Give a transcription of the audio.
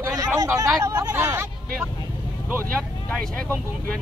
Tuyến không đón khách nha. Lỗi thứ nhất, chạy xe không đúng tuyến.